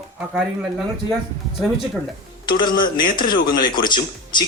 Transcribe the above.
ആ കാര്യങ്ങളെല്ലാം ഞങ്ങൾ ചെയ്യാൻ ശ്രമിച്ചിട്ടുണ്ട്. തുടർന്ന് നേത്രരോഗങ്ങളെക്കുറിച്ചും.